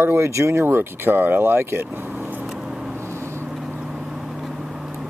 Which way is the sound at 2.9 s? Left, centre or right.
Right.